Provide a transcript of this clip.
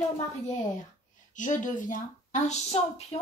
Homme arrière. Je deviens un champion.